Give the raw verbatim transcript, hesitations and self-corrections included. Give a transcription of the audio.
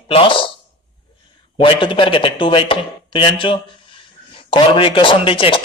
Plus y to the power କେତେ? Two by three. ତୁ ଜାଣିଛୁ, କର୍ଭ ଇକ୍ୱେସନ ଦେଇଛି।